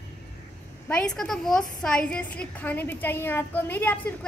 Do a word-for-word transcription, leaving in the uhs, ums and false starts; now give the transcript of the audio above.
भाई इसका तो बहुत साइज है, इसलिए खाने भी चाहिए आपको। मेरी आपसे।